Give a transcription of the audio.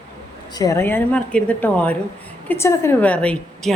Share ചെയ്യാനും മറക്കരുത് കേട്ടോ ആരും. കിച്ചണൊക്കെ ഒരു വെറൈറ്റിയാണ്.